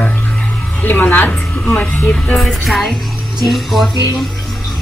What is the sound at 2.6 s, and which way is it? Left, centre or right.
Speech, centre.